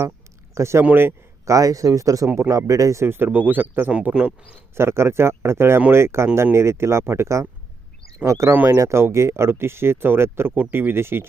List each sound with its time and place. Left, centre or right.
0.5 s speech: right
1.5 s speech: right
3.9 s speech: centre
4.7 s speech: right
8.5 s speech: right